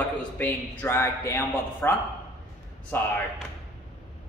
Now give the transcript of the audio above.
Like it was being dragged down by the front. So.